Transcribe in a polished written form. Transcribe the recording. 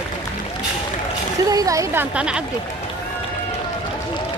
Sidayda ii dhaantaana Cabdi.